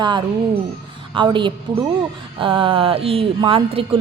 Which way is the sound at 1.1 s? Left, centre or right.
Centre.